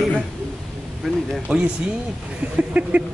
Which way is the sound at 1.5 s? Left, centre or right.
Right.